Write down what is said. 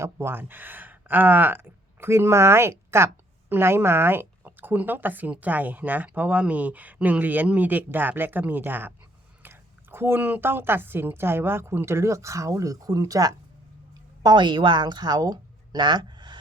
Of Wands Queen ไม้กับ Knight ไม้ คุณต้องตัดสินใจนะ เพราะว่ามีหนึ่งเหรียญมีเด็กดาบและก็มีดาบ คุณต้องตัดสินใจว่าคุณจะเลือกเขาหรือคุณจะ ปล่อยวางเขานะ